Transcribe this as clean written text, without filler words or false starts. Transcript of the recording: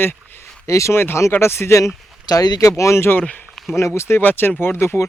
এই সময় ধান কাটার সিজন, চারিদিকে বনঝোড়, মানে বুঝতেই পারছেন ভোর দুপুর।